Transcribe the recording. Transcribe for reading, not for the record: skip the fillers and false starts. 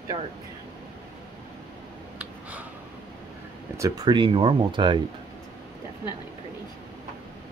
Dark. It's a pretty normal type. Definitely pretty.